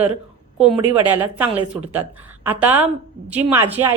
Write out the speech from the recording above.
तर कोंबडी वड्याला चांगले सुटतात. आता जी माझी आई.